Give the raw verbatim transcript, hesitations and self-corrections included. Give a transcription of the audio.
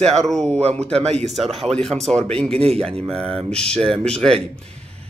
سعره متميز، سعره حوالي خمسة وأربعين جنيه، يعني ما مش مش غالي.